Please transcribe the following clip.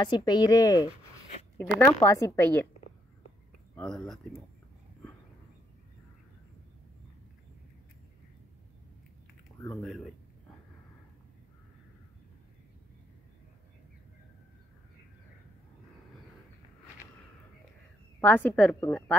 பாசிப்பயிறு, இதுதான் பாசிப்பயிர். அது எல்லாத்தையுமே உள்ளங்கையில் வை. பாசிப்பருப்புங்க.